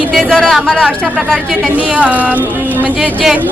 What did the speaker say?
इथे जर आम्हाला अशा प्रकारचे त्यांनी म्हणजे जे.